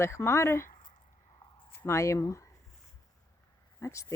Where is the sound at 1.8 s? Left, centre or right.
Centre.